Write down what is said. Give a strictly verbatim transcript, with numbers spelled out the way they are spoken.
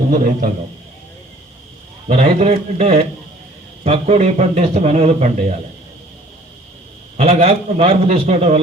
ఉంది రైతాంగం. మరి రైతులు ఏంటంటే పక్కోడు ఏ పంట వేస్తే మనం ఏదో పంట వేయాలి. అలా కాకుండా మార్పు తీసుకోవడం వల్ల.